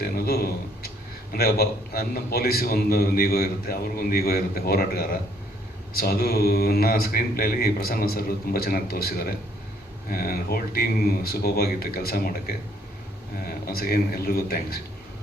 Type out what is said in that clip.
ಅನ್ನೋದು, ಅಂದರೆ ಒಬ್ಬ ನನ್ನ ಪೊಲೀಸ್ ಒಂದು ಈಗೋ ಇರುತ್ತೆ, ಅವ್ರಿಗೊಂದು ಈಗೋ ಇರುತ್ತೆ, ಹೋರಾಟಗಾರ. ಸೊ ಅದು ಸ್ಕ್ರೀನ್ ಪ್ಲೇಲಿ ಪ್ರಸನ್ನ ಸರ್ ತುಂಬ ಚೆನ್ನಾಗಿ ತೋರಿಸಿದ್ದಾರೆ. Hole team superb ಆಗಿತ್ತು ಕೆಲಸ ಮಾಡೋಕ್ಕೆ. ಒನ್ಸ್ ಅಗೇನ್ ಎಲ್ರಿಗೂ thanks.